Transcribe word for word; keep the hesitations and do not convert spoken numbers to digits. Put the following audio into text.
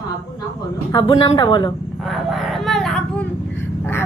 আব্বুর নামটা বলো। আমার আব্বু।